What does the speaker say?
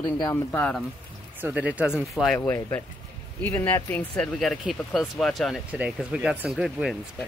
Holding down the bottom so that it doesn't fly away. But even that being said, we got to keep a close watch on it today because we got some good winds. But